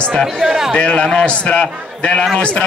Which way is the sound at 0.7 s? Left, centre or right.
Left.